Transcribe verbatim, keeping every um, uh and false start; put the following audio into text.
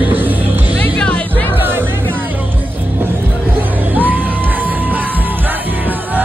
Big guy, big guy, big guy.